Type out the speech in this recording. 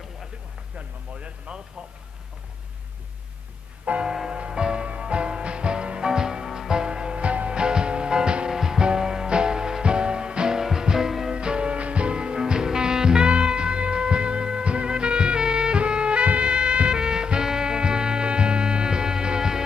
I think we'll have to turn one more. There's another pop.